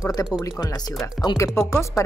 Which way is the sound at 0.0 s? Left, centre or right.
Left.